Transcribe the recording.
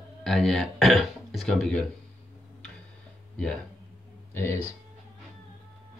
And yeah, it's going to be good. Yeah, it is.